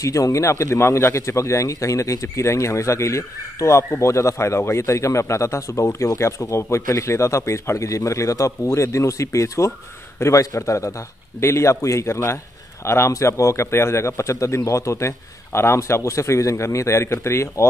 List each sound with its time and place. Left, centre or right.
0.0 s a man's voice: left